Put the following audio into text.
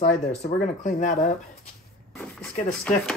Side there, so we're gonna clean that up. Let's get a stiff